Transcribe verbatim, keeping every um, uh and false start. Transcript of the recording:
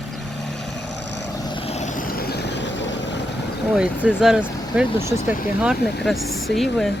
Ой, це зараз попереду щось таке гарне, красиве.